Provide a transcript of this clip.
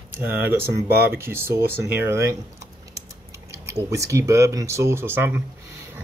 I got some barbecue sauce in here, I think. Or whiskey bourbon sauce or something.